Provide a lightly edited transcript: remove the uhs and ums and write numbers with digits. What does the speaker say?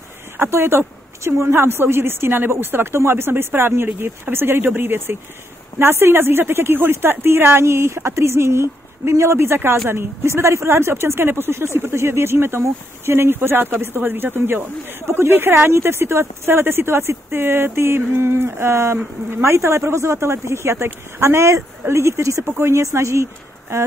A to je to, k čemu nám slouží listina nebo ústava, k tomu, aby jsme byli správní lidi, aby jsme dělali dobré věci. Násilí na zvířatech, jakýchkoliv týrání jejich a trýznění by mělo být zakázaný. My jsme tady v rámci občanské neposlušnosti, protože věříme tomu, že není v pořádku, aby se tohle zvířatům dělo. Pokud vy chráníte v této situaci ty majitele, provozovatele těch jatek a ne lidi, kteří se pokojně snaží.